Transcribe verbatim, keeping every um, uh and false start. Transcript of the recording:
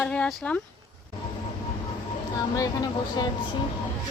হয়ে আসলাম, আমরা এখানে বসে আছি।